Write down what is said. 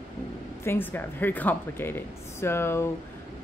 Things got very complicated. So